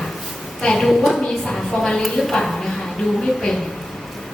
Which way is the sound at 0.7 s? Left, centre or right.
Centre.